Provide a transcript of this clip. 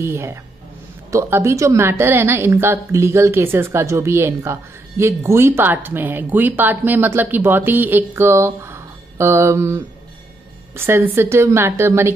है। तो अभी जो मैटर है ना इनका, लीगल केसेस का जो भी है इनका, ये गुई पार्ट में है। गुई पार्ट में मतलब कि बहुत ही एक सेंसिटिव मैटर, मानी।